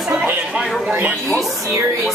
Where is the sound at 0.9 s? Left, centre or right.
Right.